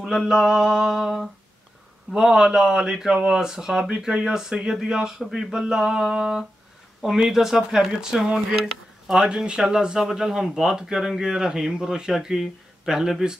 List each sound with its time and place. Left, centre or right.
0.0 s speech: centre